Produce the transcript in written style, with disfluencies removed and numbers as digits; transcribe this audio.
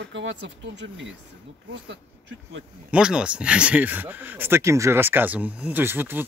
Парковаться в том же месте, ну просто чуть плотнее. Можно вас снять? Да, с таким же рассказом? Ну, то есть вот.